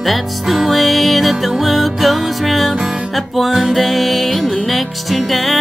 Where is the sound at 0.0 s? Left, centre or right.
Centre.